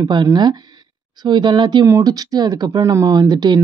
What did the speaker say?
பாருங்கள். ஸோ இதெல்லாத்தையும் முடிச்சுட்டு அதுக்கப்புறம் நம்ம வந்துட்டு என்ன.